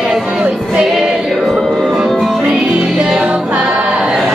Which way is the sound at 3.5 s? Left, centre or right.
Right.